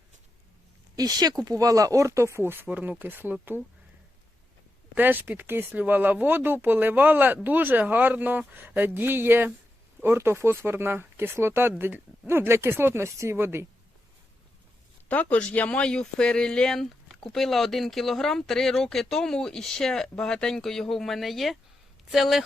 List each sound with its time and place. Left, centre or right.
0.9 s speech: right
2.6 s speech: right
4.9 s speech: right
11.8 s speech: right
15.1 s speech: left; by 22.4 s centre